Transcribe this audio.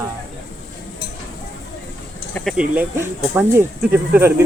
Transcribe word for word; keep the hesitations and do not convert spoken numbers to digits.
ఇలా ఓ పని చేయి.